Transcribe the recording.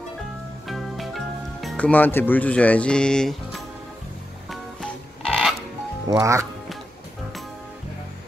금화한테 물 줘야지. 왁.